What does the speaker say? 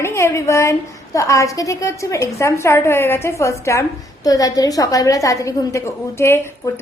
Morning everyone. তো আজকে থেকে হচ্ছে আমার এক্সাম স্টার্ট হয়ে গেছে ফার্স্ট টার্ম। তো তার জন্য সকালবেলা তাড়াতাড়ি ঘুম থেকে উঠে পড়তে।